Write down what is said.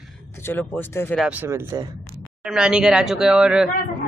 तो चलो पहुँचते हैं, फिर आपसे मिलते हैं। हम नानी घर आ चुके हैं और।